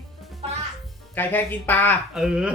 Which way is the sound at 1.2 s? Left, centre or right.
Centre.